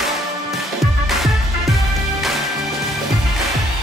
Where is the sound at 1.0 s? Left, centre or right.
Centre.